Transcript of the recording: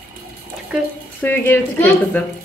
Tükür. Suyu geri tükür kızım.